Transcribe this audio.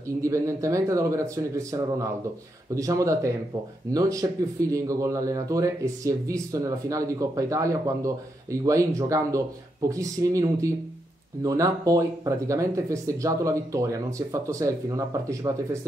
Indipendentemente dall'operazione Cristiano Ronaldo, lo diciamo da tempo, non c'è più feeling con l'allenatore e si è visto nella finale di Coppa Italia quando Higuaín, giocando pochissimi minuti, non ha poi praticamente festeggiato la vittoria, non si è fatto selfie, non ha partecipato ai festeggiamenti.